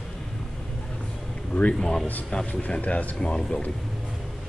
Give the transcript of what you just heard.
Great models, absolutely fantastic model building.